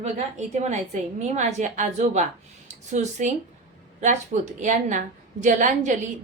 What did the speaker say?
बघा, इथे म्हणायचं आहे, मी माझे आजोबा सुरसिंग राजपूत यांना जलांजली.